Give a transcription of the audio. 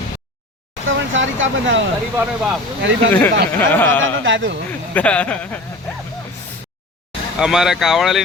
તમને સારી ચા બનાવે. હરીબાનો બાપ. હરીબાનો બાપ. દાદાનો દાદો. અમારા કાવડાલી.